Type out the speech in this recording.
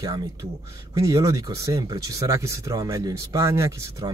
Che ami tu. Quindi io lo dico sempre, ci sarà chi si trova meglio in Spagna, chi si trova